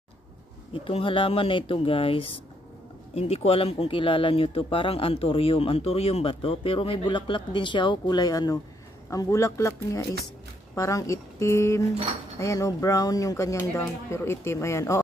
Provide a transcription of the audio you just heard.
Itong halaman na ito guys, hindi ko alam kung kilala nyo to. Parang anthurium. Anthurium ba to? Pero may bulaklak din siya, oh, kulay ano. Ang bulaklak niya is parang itim. Ayan oh, brown yung kanyang down. Pero itim, ayan. Oh.